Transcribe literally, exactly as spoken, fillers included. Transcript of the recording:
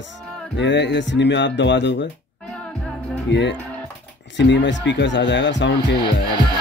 ये, ये सिनेमा आप दबा दोगे ये सिनेमा स्पीकर्स आ जाएगा, साउंड चेंज हो जाएगा। देखो।